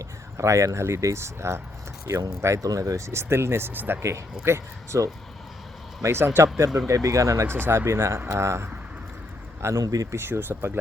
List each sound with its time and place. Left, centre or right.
0.3 s speech: right
2.6 s speech: right
4.4 s speech: right
6.7 s speech: right
7.5 s speech: right
9.8 s speech: right
10.2 s speech: right